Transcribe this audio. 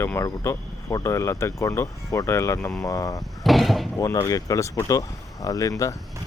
ಮಾಡಿಬಿಟ್ಟು, ಫೋಟೋ ಎಲ್ಲ ತೆಕ್ಕೊಂಡು, ಫೋಟೋ ಎಲ್ಲ ನಮ್ಮ ಓನರ್ಗೆ ಕಳಿಸ್ಬಿಟ್ಟು ಅಲ್ಲಿಂದ.